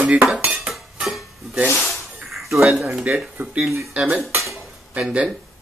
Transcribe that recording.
Liter, then 1250 ml, and then